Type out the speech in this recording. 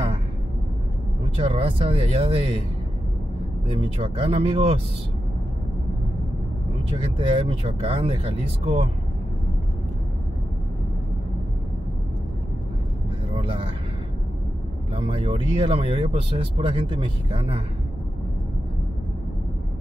Mucha raza de allá de Michoacán, amigos. Mucha gente de allá de Michoacán, de Jalisco. Pero la mayoría pues es pura gente mexicana.